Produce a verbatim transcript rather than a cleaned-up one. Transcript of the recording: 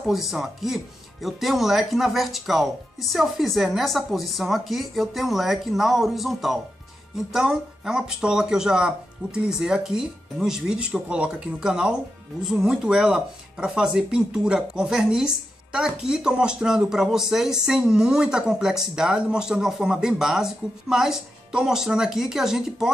Posição aqui, eu tenho um leque na vertical. E se eu fizer nessa posição aqui, eu tenho um leque na horizontal. Então, é uma pistola que eu já utilizei aqui nos vídeos que eu coloco aqui no canal. Uso muito ela para fazer pintura com verniz. Tá aqui, tô mostrando para vocês sem muita complexidade, mostrando de uma forma bem básica, mas tô mostrando aqui que a gente pode